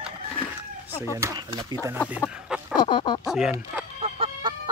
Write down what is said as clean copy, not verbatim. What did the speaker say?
So yan, lalapitan natin. So yan.